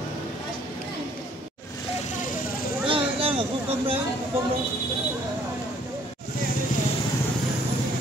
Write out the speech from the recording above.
Đang ở không công đấy, không đấy.